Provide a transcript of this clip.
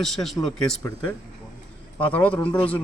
స్టేషన్లో కేసు పెడితే ఆ తర్వాత 2 రోజులు.